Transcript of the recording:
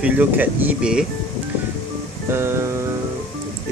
If you look at eBay,